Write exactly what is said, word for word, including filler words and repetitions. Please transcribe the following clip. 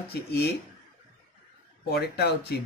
হচ্ছে এ, পরেরটা হচ্ছে।